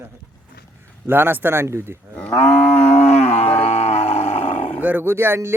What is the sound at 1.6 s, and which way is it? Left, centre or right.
Speech, right.